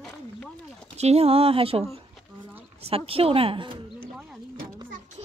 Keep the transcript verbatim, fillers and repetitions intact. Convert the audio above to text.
Chỉ hả hay số sạch khiêu nè.